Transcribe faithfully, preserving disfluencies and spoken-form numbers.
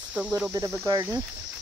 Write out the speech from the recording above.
The little bit of a garden.